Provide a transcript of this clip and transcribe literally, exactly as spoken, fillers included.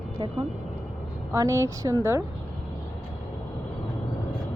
দেখুন অনেক সুন্দর।